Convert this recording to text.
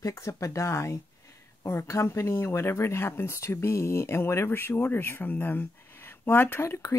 Picks up a die or a company, whatever it happens to be, and whatever she orders from them. Well, I try to create